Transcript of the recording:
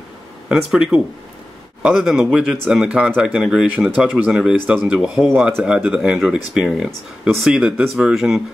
And it's pretty cool. Other than the widgets and the contact integration, the TouchWiz interface doesn't do a whole lot to add to the Android experience. You'll see that this version